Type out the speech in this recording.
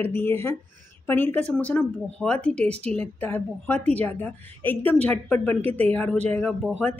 दिए हैं। पनीर का समोसा ना बहुत ही टेस्टी लगता है, बहुत ही ज़्यादा, एकदम झटपट बन के तैयार हो जाएगा, बहुत।